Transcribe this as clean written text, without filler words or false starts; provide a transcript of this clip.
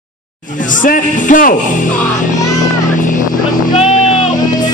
Set, go! Let's go!